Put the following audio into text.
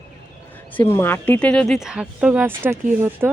সে মাটিতে যদি থাকতো গাছটা কি হতো।